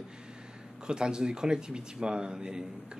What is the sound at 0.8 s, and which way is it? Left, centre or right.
Speech, right.